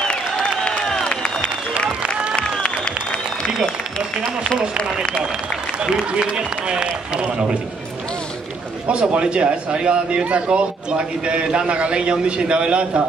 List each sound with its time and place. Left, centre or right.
0.1 s a sound: left
4.6 s a man's voice: right
9.1 s a man's voice: right